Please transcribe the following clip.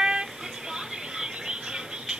What's bothering you today, Jimmy?